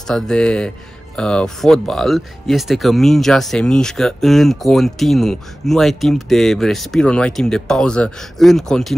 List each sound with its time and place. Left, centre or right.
0.0 s speech: centre